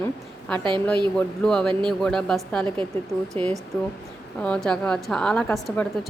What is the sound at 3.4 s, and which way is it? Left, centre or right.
Speech, right.